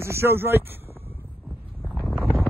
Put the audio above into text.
This is Sheldrake.